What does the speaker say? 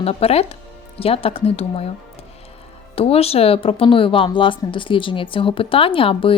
Наперед? Я так не думаю. Тож пропоную вам власне дослідження цього питання, аби